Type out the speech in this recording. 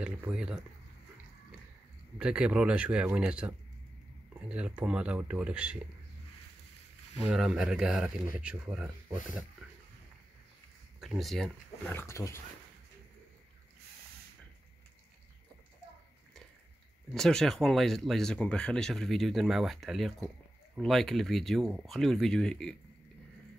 البويضة بدا كيبرو لها شوية عويناتها، ندير البوماده والدواء داكشي. المهم راه معرقاها، راه كيما كتشوفوا راه واكله كل مزيان مع القطوط. متنساوش يا اخوان، الله يجازيكم بخير، اللي شاف الفيديو دير معاه واحد التعليق و like الفيديو، وخليو الفيديو.